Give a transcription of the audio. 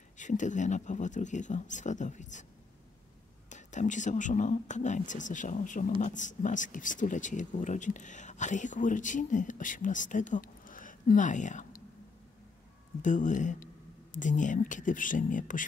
Świętego Jana Pawła II z Wadowic. Tam, gdzie założono kagańce, założono maski w stulecie jego urodzin, ale jego urodziny 18 maja były dniem, kiedy w Rzymie